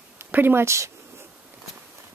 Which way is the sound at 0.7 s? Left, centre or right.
Right.